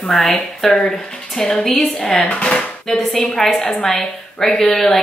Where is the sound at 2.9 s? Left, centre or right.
Centre.